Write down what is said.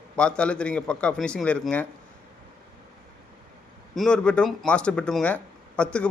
பார்த்தாலே தெரியுங்க, பக்கா ஃபினிஷிங்கில் இருக்குங்க. இன்னொரு பெட்ரூம் மாஸ்டர் பெட்ரூமுங்க. 10க்கு.